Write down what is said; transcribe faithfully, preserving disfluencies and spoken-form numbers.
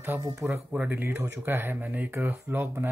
था वो पूरा का पूरा डिलीट हो चुका है। मैंने एक व्लॉग बनाया।